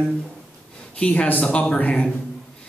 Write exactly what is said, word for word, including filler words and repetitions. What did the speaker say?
He has the upper hand.